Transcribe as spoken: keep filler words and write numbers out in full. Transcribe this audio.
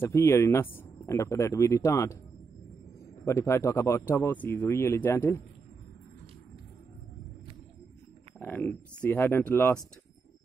A fear in us, and after that we retard. But if I talk about Tubbo, she is really gentle and she hadn't lost.